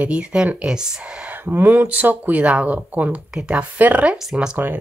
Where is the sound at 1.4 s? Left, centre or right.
Right.